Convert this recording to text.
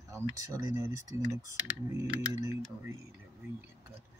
I'm telling you, this thing looks really, really, really good.